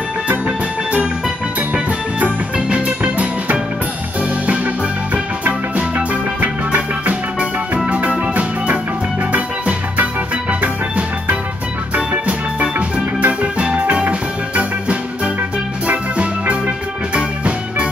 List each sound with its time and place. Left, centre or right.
1.7 s music: right
7.3 s music: right
10.6 s music: right